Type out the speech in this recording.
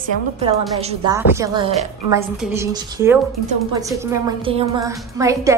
Pra ela me ajudar, porque ela é mais inteligente que eu. Então pode ser que minha mãe tenha uma ideia.